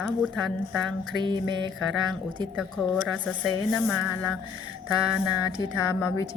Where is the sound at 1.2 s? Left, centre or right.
Centre.